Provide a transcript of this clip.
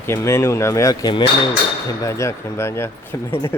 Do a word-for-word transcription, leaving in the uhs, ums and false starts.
ခင်မင်းတို့နာမည်ကခင်မင်းတို့ခင်ပန်ကြခင်ပန်ကြခင်မင်းတို့။